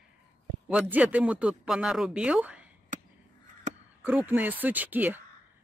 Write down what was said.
Вот дед ему тут понарубил крупные сучки.